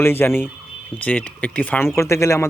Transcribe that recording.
জানি যে একটি ফার্ম করতে গেলে আমাদের।